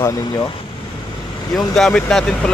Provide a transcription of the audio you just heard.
Ninyo. Yung gamit natin pala.